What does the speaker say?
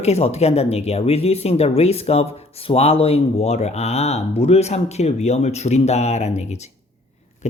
해서 어떻게 한다는 얘기야? Reducing the risk of swallowing water. 아, 물을 삼킬 위험을 줄인다라는 얘기지.